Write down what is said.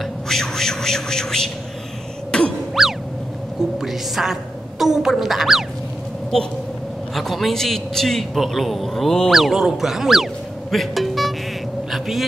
Ku beri satu permintaan. Wah, aku main siji, mbok loro. Loro bamu. Weh. Lah piye?